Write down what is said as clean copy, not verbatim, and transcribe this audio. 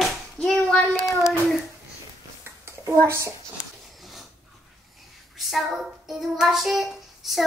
You want to wash it. So wash it. So.